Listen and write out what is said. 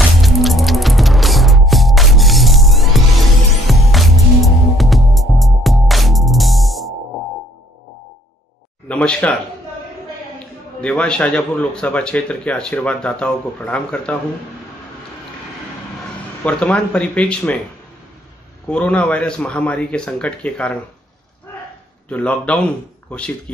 नमस्कार। देवास शाजापुर लोकसभा क्षेत्र के आशीर्वाददाताओं को प्रणाम करता हूं। वर्तमान परिप्रेक्ष्य में कोरोना वायरस महामारी के संकट के कारण जो लॉकडाउन घोषित किया।